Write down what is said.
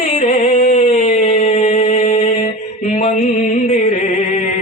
मंदिरे.